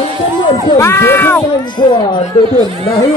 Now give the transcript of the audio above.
Wow. Của đội tuyển Nà Hương.